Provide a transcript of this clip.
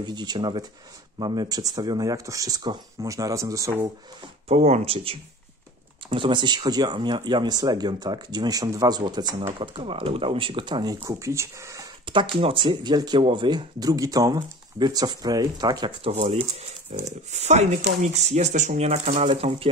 Widzicie, nawet mamy przedstawione, jak to wszystko można razem ze sobą połączyć. Natomiast jeśli chodzi o Jam jest Legion, tak, 92 zł cena okładkowa, ale udało mi się go taniej kupić. Ptaki Nocy, Wielkie Łowy, drugi tom, Birds of Prey, tak, jak kto woli. Fajny komiks, jest też u mnie na kanale tom.